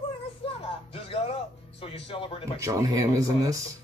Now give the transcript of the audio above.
Jon Hamm is in this.